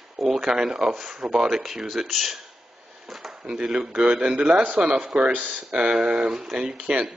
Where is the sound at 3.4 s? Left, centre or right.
Right.